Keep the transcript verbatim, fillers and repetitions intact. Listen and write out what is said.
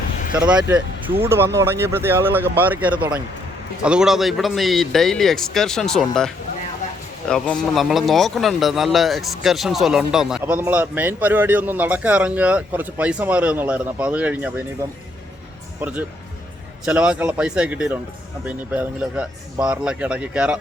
ചെറുതായിട്ട് ചൂട് വന്നു തുടങ്ങിയപ്പോഴത്തേ ആളുകളൊക്കെ ബാറിൽ കയറി തുടങ്ങി. അതുകൂടാതെ ഇവിടെ നിന്ന് ഈ ഡെയിലി എക്സ്കർഷൻസും ഉണ്ട്. അപ്പം നമ്മൾ നോക്കണുണ്ട് നല്ല എക്സ്കർഷൻസ് വല്ലതും ഉണ്ടോന്ന്. അപ്പോൾ നമ്മൾ മെയിൻ പരിപാടി ഒന്ന് നടക്കാൻ ഇറങ്ങുക, കുറച്ച് പൈസ മാറുക എന്നുള്ളതായിരുന്നു. അപ്പോൾ അത് കഴിഞ്ഞ് അപ്പോൾ ഇനിയിപ്പം കുറച്ച് ചിലവാക്കാനുള്ള പൈസ കിട്ടിയിട്ടുണ്ട്. അപ്പോൾ ഇനിയിപ്പോൾ ഏതെങ്കിലുമൊക്കെ ബാറിലൊക്കെ ഇടയ്ക്ക് കയറാം.